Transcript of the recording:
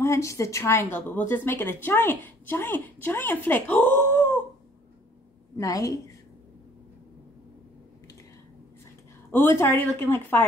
One, she's a triangle, but we'll just make it a giant, giant, giant flick. Oh, nice. Oh, it's already looking like fire.